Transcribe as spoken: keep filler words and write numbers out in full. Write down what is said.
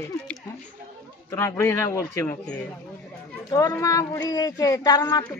ତୋର ମା ବୁଢ଼ୀ ନା ବୋଲছে ମୋକେ। ତୋର ମା ବୁଢ଼ୀ ହେଇଛେ, ତାର ମା।